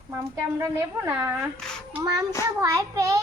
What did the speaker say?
মামকে আমরা নেব না। মামকে ভয় পেয়ে।